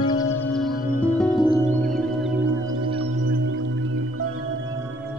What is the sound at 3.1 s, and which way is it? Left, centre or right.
Music, right.